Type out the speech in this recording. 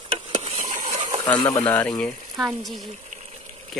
खाना बना रही हैं? हाँ जी।